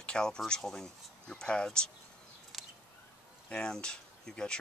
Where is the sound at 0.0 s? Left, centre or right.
Centre.